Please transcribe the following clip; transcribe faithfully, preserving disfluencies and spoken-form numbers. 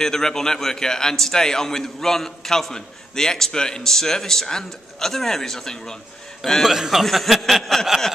Here, the Rebel Networker, and today I'm with Ron Kaufman, the expert in service and other areas, I think, Ron. Um,